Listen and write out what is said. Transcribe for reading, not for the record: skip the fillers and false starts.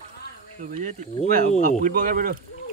โอ้ เอาปืนบอกกันไปดู